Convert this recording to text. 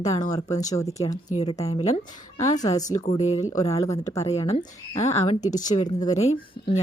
എന്താണ് ഉറപ്പെന്ന് ചോദിക്കുകയാണ്. ഈ ഒരു ടൈമിലും ആ സദസ്സിൽ കൂടിയതിൽ ഒരാൾ വന്നിട്ട് പറയണം, അവൻ തിരിച്ചു വരുന്നത് വരെ.